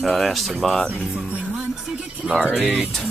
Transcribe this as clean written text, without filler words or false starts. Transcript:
An Aston Martin, an R8.